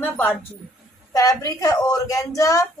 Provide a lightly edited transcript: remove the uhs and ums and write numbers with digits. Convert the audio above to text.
में बाजू। फैब्रिक है ऑर्गेंजा।